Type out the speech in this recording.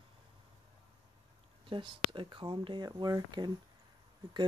Just a calm day at work and a good